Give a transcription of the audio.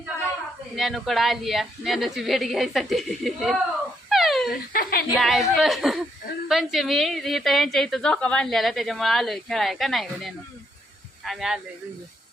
ज्ञानूकडे आली या ज्ञानूची भेट घ्यायसाठी. नाही पण पंचमी इथं यांच्या इथं झोका बांधलेला, त्याच्यामुळे आलोय खेळाय का नाही ग ज्ञानू? आम्ही आलोय दोघं.